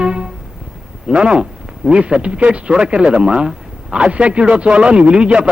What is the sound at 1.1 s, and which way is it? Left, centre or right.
A man's voice, right.